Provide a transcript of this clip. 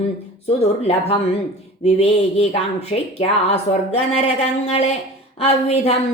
സുദുർലഭം. വിവേകി കാക്ഷിക്കാ സ്വർഗനരകങ്ങളെ അവ്വിധം.